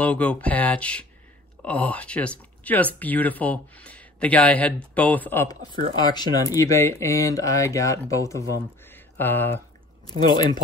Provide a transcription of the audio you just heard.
Logo patch. Oh, just beautiful. The guy had both up for auction on eBay, and I got both of them. Little impulse.